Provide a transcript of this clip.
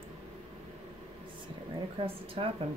Set it right across the top. I'm